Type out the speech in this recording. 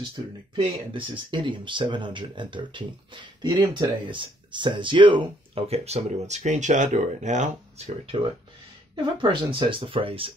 Is Tutor Nick P, and this is Idiom 713. The idiom today is says you. Okay, if somebody wants a screenshot, do it right now. Let's get right to it. If a person says the phrase,